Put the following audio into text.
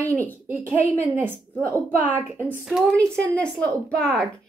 It came in this little bag, and storing it in this little bag